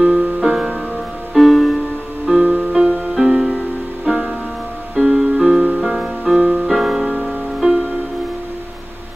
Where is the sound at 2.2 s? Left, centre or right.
Centre.